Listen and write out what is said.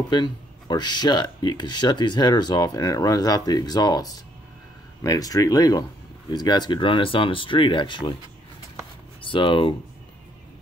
Open or shut. You can shut these headers off and it runs out the exhaust. Made it street legal. These guys could run this on the street actually. So.